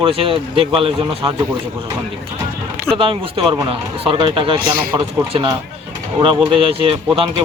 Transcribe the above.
করেছে, দেখভালের জন্য সাহায্য করেছে প্রশাসন দিক থেকে। সেটা তো আমি বুঝতে পারবো না সরকারি টাকা কেন খরচ করছে না। ওরা বলতে চাইছে প্রধানকে।